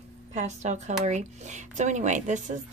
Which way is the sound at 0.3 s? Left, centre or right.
Right.